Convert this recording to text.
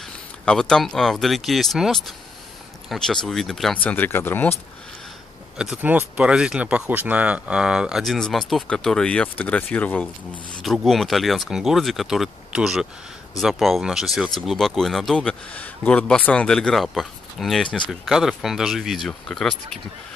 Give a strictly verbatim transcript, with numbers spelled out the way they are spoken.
А вот там а, вдалеке есть мост. Вот сейчас его видно прямо в центре кадра мост. Этот мост поразительно похож на а, один из мостов, который я фотографировал в другом итальянском городе, который тоже запал в наше сердце глубоко и надолго. Город Бассано дель Граппа. У меня есть несколько кадров, по-моему, даже видео, как раз-таки.